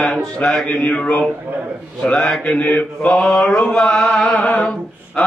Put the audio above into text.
Slacken your rope, slacken it for a while.